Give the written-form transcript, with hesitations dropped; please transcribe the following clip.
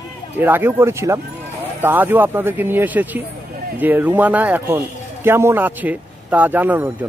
এর আগেও করেছিলাম, তা আজও আপনাদেরকে নিয়ে এসেছি যে রুমানা এখন কেমন আছে তা জানানোর জন্য।